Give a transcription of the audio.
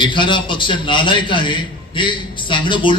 एखादा पक्ष नालायक आहे हे सांगणं बोलणं.